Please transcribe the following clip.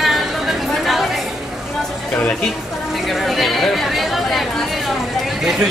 Los damnificados. ¿Pero de aquí? De Guerrero. De Guerrero, de aquí, de donde De hecho,